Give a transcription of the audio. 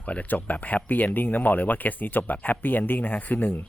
กว่าจะจบแบบ happy ending ต้องบอกเลยว่าเคสนี้จบแบบ happy ending นะฮะคือ 1